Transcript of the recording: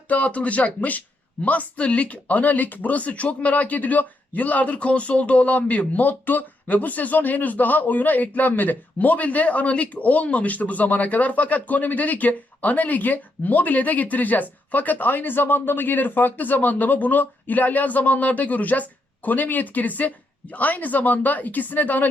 Dağıtılacakmış. Master League, Ana Lig, burası çok merak ediliyor. Yıllardır konsolda olan bir moddu ve bu sezon henüz daha oyuna eklenmedi. Mobilde ana lig olmamıştı bu zamana kadar fakat Konami dedi ki ana ligi mobile de getireceğiz. Fakat aynı zamanda mı gelir, farklı zamanda mı, bunu ilerleyen zamanlarda göreceğiz. Konami yetkilisi aynı zamanda ikisine de ana